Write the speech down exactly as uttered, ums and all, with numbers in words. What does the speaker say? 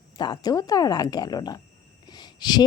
তাতেও তার রাগ গেল না। সে।